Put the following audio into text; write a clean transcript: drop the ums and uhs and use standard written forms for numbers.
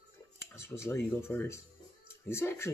I'm supposed to let you go first. These are actually